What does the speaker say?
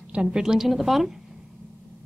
Down to Bridlington at the bottom.